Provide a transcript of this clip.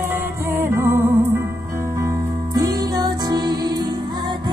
ても命。